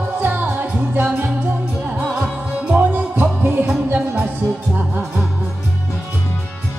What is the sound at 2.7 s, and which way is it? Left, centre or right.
Music, right.